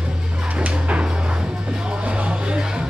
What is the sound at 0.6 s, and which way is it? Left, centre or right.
Dog, right.